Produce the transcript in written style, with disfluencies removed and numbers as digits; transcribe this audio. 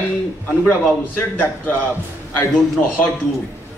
Anugrah Babu said that I don't know how to